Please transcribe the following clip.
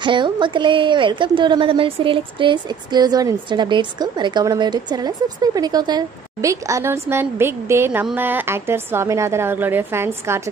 Hello மக்களே, welcome to நம்ம Tamil serial express. Exclusive and instant அப்டேட்ஸ்க்கு மறக்காம நம்ம யூடியூப் சேனலை சப்ஸ்கிரைப் பண்ணிக்கோங்க. Big announcement, big டே. நம்ம ஆக்டர் சுவாமிநாதன் அவர்களுடைய ஃபேன்ஸ் காற்று.